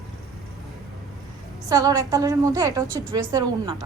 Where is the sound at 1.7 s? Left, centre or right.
Centre.